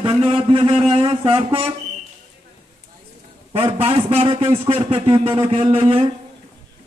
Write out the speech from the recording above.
धन्यवाद दिया जा रहा है साहब को। और 22-12 के स्कोर पे टीम दोनों खेल रही है।